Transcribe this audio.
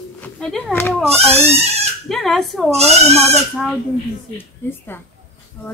Ɛdeɛ na ɛyɛ wɔ ayi, deɛ na ɛsi wɔ wɔwɔ mu a wobɛtena wo dwendwen sei? Sister.